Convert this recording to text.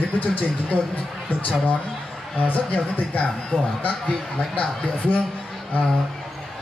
Đến với chương trình, chúng tôi cũng được chào đón rất nhiều những tình cảm của các vị lãnh đạo địa phương.